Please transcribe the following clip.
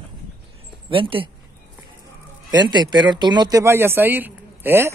Vente. Vente, pero tú no te vayas a ir, ¿eh?